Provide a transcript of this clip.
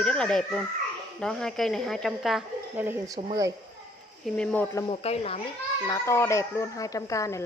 Rất là đẹp luôn. Đó, hai cây này 200k. Đây là hình số 10. Hình 11 là một cây lá mít, lá to đẹp luôn, 200k này.